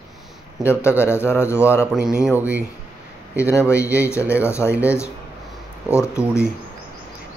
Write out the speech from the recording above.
जब तक हरा चारा ज्वार अपनी नहीं होगी इतने भाई यही चलेगा साइलेज और तूड़ी।